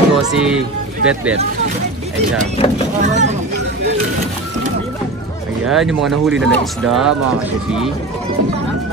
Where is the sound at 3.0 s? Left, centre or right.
Right.